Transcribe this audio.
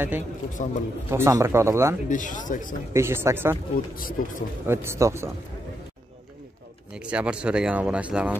Ayting. 91. 91 kodi bilan. 580. 580. 30 90. 30 90. Nexia 1 so'ragan obunachilarimiz.